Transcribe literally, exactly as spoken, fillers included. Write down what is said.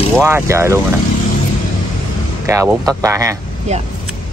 Quá trời luôn rồi nè. Cao bốn tấc ba ha. Dạ.